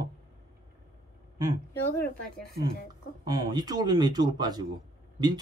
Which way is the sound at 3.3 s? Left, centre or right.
Centre.